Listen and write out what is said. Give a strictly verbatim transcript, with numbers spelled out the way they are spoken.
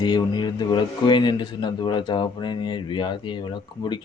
உன்னிலிருந்து விலக்குவேன் என்று சொன்னது போல தகப்பனே, நீர் வியாதியை விலக்கும்படி.